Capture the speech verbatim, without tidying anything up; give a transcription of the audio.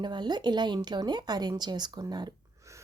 వాళ్ళు ఇలా ఇంట్లోనే అరేంజ్ చేసుకున్నారు.